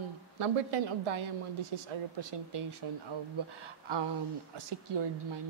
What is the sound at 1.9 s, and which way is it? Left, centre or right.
Speech, right.